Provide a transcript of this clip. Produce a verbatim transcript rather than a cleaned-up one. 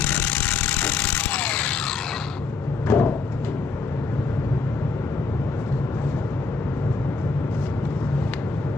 (no speech)